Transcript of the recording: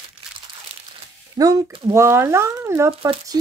Donc, voilà le petit.